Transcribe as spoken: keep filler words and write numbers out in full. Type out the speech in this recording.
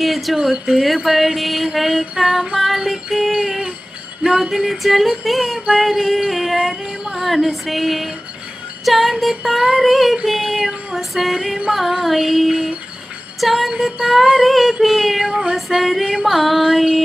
जोत बड़ी है कमाल के, नौ दिन चलते बड़े अरमान से। चांद तारे भी ओ शरमाए, चांद तारे भी ओ शरमाए।